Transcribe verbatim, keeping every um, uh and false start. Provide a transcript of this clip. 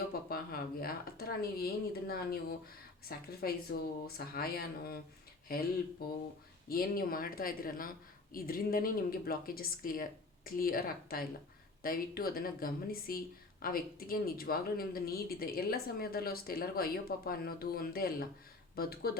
ಪಾಪ ಹಾಗೆ ಆ ಥರ ನೀವು ಏನು ಇದನ್ನು ನೀವು ಸ್ಯಾಕ್ರಿಫೈಸು, ಸಹಾಯನೋ, ಹೆಲ್ಪು ಏನು ನೀವು ಮಾಡ್ತಾ ಇದ್ದೀರಲ್ಲ, ಇದರಿಂದನೇ ನಿಮಗೆ blockages clear clear ಆಗ್ತಾಯಿಲ್ಲ. ದಯವಿಟ್ಟು ಅದನ್ನು ಗಮನಿಸಿ. ಆ ವ್ಯಕ್ತಿಗೆ ನಿಜವಾಗ್ಲೂ ನಿಮ್ಮದು ನೀಡಿದೆ. ಎಲ್ಲ ಸಮಯದಲ್ಲೂ ಅಷ್ಟೇ, ಎಲ್ಲರಿಗೂ ಅಯ್ಯೋ ಪಾಪ ಅನ್ನೋದು ಒಂದೇ ಅಲ್ಲ, ಬದುಕೋ.